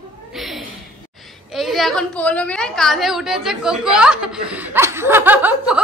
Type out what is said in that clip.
এই যে এখন পৌলমী কাঁধে উঠেছে কোকো।